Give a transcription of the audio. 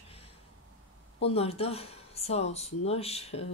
Onlar da sağ olsunlar.